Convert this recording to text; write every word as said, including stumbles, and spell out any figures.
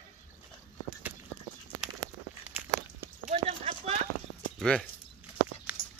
원장 바빠? 왜?